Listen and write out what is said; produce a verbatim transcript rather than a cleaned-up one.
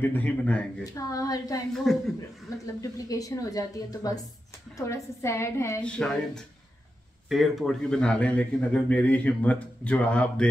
नहीं बनाएंगे। हाँ, हर टाइम वो मतलब डुप्लीकेशन हो जाती है, तो बस थोड़ा सा सैड है। शायद एयरपोर्ट की बना लें, लेकिन अगर मेरी हिम्मत जवाब दे।